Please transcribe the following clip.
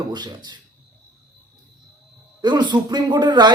বসে আছে। দেখুন, সুপ্রিম কোর্টের রায়।